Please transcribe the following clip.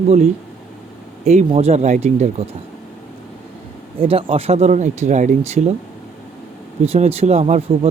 বলি এই মজার রাইডিংটার কথা। এটা অসাধারণ একটি রাইডিং ছিল। পিছনে ছিল আমার ফুফাতো।